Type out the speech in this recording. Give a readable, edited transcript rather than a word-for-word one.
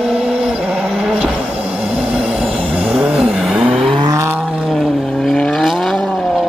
(no speech)